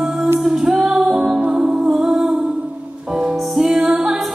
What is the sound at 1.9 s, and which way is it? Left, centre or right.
Music, centre.